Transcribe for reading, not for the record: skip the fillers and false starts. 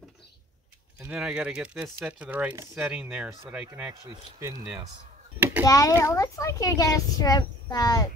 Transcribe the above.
And then I got to get this set to the right setting there so that I can actually spin this. Daddy, it looks like you're going to strip the